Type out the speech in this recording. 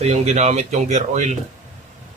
Ito yung ginamit yung gear oil.